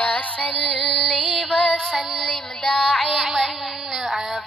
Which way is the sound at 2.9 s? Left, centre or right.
Centre.